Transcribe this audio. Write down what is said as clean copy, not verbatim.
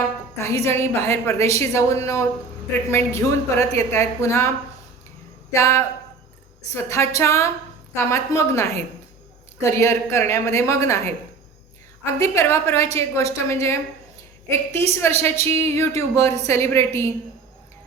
काही जणी बाहेर परदेशी जाऊन ट्रीटमेंट घेऊन परत येत आहेत, पुन्हा त्या स्वतःच्या कामात मग्न आहेत, करिअर करण्यामध्ये मग्न आहेत. अगदी परवा परवाची एक गोष्ट म्हणजे एक 30 वर्षाची यूट्यूबर सेलिब्रिटी.